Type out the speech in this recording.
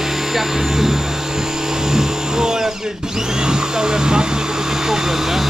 Ja. No, jak wiesz, długo będzie stał jak machnie, to będzie problem, nie?